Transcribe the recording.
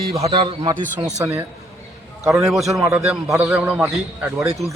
ভাটার মাটির সমস্যা নিয়ে, কারণ এবছর ভাটাতে আমরা মাটি একবারেই তুলতে।